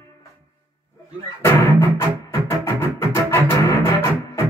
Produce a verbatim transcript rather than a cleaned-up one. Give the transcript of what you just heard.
You know.